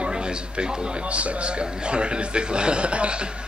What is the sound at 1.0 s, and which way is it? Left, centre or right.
Speech, right.